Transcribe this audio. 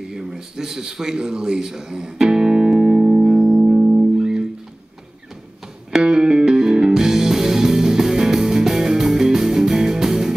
Humorous. This is Sweet Little Lisa. Yeah.